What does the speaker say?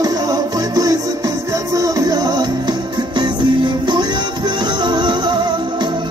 Mea, voi doi sunteți viața mea, câte zile voi avea.